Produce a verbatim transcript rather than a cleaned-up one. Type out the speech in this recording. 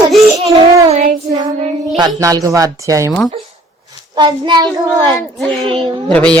పద్నాలుగవ అధ్యాయము పద్నాలుగవ అధ్యాయం ఇరవై.